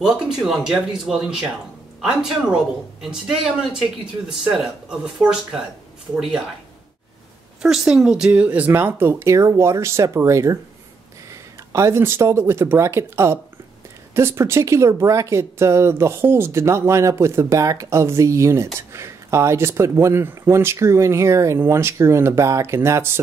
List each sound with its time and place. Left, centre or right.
0.0 s speech: centre
7.6 s speech: centre; by 23.1 s right